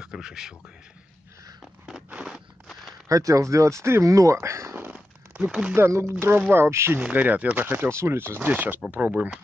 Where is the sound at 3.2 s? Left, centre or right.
Right.